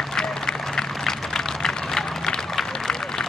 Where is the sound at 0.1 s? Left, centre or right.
Centre.